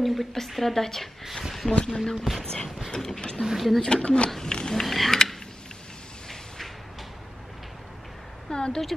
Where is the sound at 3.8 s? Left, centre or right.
Left.